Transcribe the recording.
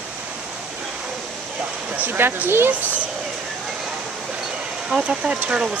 See duckies? Oh, I thought that turtle was